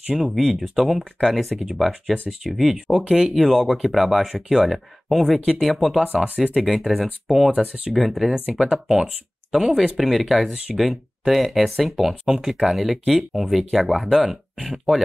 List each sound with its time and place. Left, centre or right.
0.1 s speech: centre
3.4 s speech: centre
6.2 s speech: centre
6.6 s speech: centre
8.5 s speech: centre